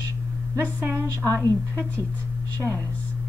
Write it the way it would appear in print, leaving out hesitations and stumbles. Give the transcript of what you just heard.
Le singe a une petite chaise.